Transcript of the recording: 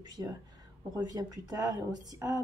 Puis on revient plus tard et on se dit ah.